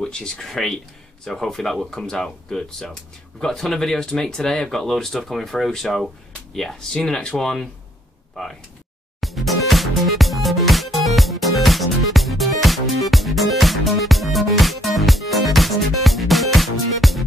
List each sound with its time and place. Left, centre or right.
0.0 s speech: centre
9.2 s music: centre